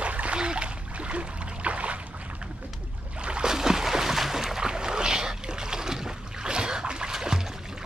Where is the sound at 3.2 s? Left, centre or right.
Right.